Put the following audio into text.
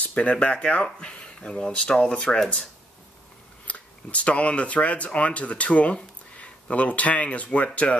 Spin it back out and we'll install the threads. Installing the threads onto the tool. The little tang is what